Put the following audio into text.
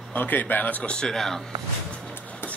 Okay, Ben, let's go sit down.